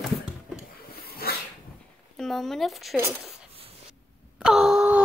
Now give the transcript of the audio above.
The moment of truth. Oh!